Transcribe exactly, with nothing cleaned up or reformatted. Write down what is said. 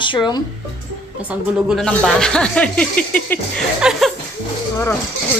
Mushroom. Tapos ang gulo-gulo ng bahay.